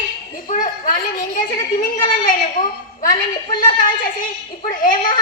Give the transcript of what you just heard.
ఇప్పుడు వాళ్ళని మింగేసిన తిమింగలం నువ్వు. వాళ్ళని నిప్పుల్లో కాల్చేసి ఇప్పుడు ఏ మొహం.